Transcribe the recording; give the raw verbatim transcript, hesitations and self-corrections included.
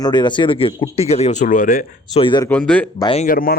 தன்னுடைய ரசிகர்களுக்கு குட்டி கதைகள் சொல்லுவார். ஸோ இதற்கு வந்து பயங்கரமான.